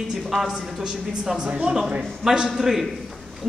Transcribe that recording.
Акцій для того, щоб він став законом, майже три.